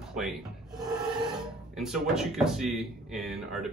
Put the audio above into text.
plane. And so what you can see in our